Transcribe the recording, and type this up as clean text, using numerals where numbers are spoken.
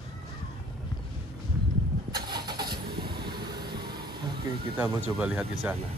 Oke, kita mau coba lihat ke sana.